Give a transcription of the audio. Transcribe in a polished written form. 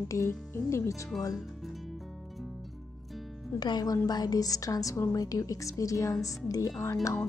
Individual. Driven by this transformative experience, they are now